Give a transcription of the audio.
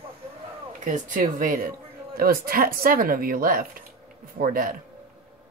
Because 2 evaded. There was 7 of you left. 4 dead.